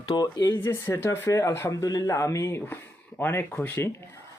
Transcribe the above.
তো এই যে সেট আপে আলহামদুলিল্লাহ আমি অনেক খুশি।